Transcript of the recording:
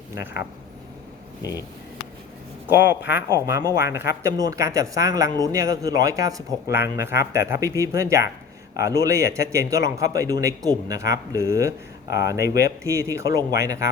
นะครับ นี่ ก็พระออกมาเมื่อวานนะครับจำนวนการจัดสร้างลังลุ้นเนี่ยก็คือ 196 ลังนะครับ แต่ถ้าพี่ๆเพื่อนอยากรู้รายละเอียดชัดเจนก็ลองเข้าไปดูในกลุ่มนะครับ หรือ ในเว็บที่เขาลงไว้นะครับ